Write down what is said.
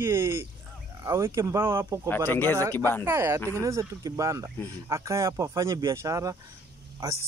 Aweke mbao hapo kwa barabara, Atengeze kibanda. Akae, atengeneze tu kibanda, akae hapo afanye biashara.